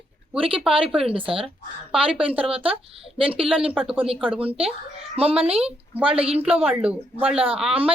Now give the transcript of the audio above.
ఉరికి పారిపోయిండు సార్. పారిపోయిన తర్వాత నేను పిల్లల్ని పట్టుకొని ఇక్కడ ఉంటే మమ్మల్ని వాళ్ళ ఇంట్లో వాళ్ళు, వాళ్ళ ఆ అమ్మాయి.